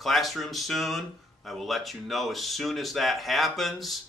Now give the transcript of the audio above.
Classroom soon. I will let you know as soon as that happens.